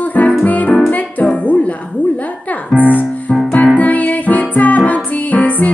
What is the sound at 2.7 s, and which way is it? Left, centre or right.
Music, left.